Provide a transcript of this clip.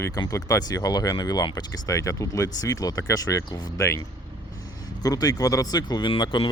Комплектації галогенові лампочки стоять, а тут ледь світло таке, що як вдень. Крутий квадроцикл, він на.